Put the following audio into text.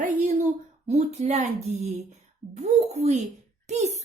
Країну Мутляндії. Букви. Пісню.